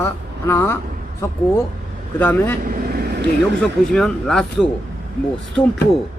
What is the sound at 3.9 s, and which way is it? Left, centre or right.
Speech, centre.